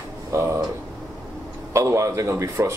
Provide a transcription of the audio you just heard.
Otherwise, they're going to be frustrated.